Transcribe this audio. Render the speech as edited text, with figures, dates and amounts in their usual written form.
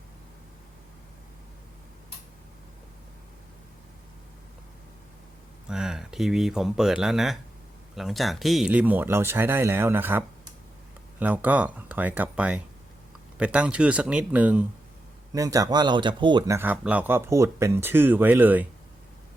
ทีวีผมเปิดแล้วนะ หลังจากที่รีโมทเราใช้ได้แล้วนะครับ เราก็ถอยกลับไป ไปตั้งชื่อสักนิดนึง เนื่องจากว่าเราจะพูดนะครับ เราก็พูดเป็นชื่อไว้เลย